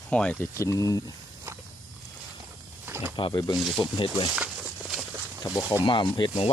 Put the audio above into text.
ฮอยที่กิน พาไปเบิ่งที่ผมเฮ็ดไว้ ถ้าบ่เข้ามาเฮ็ดเมื่อ